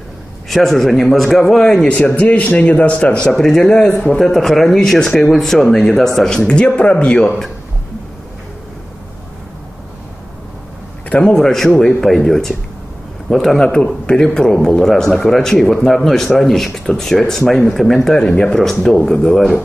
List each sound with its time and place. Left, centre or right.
0.5 s speech: centre
1.9 s speech: left
3.3 s a man's voice: centre
7.2 s a man's voice: centre
11.1 s a man's voice: centre